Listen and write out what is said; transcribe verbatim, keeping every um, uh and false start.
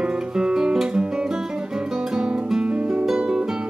(no speech)